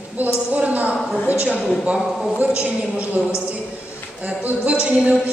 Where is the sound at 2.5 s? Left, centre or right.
Right.